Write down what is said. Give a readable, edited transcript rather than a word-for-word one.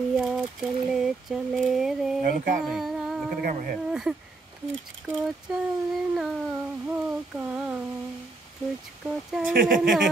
चले चले रे। Now look at me. Look at the camera here. तुझको चलना होगा, तुझको चलना।